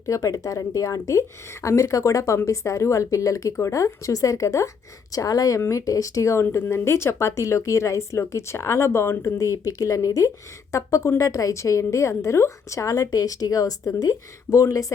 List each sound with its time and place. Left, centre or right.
0.0 s a woman's voice: left
5.5 s speech: left
5.8 s a woman's voice: left
9.4 s a woman's voice: left